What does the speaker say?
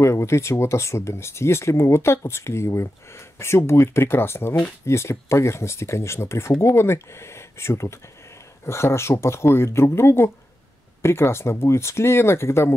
Вот эти вот особенности. Если мы вот так вот склеиваем, все будет прекрасно. Ну, если поверхности, конечно, прифугованы, все тут хорошо подходит друг к другу, прекрасно будет склеено. Когда мы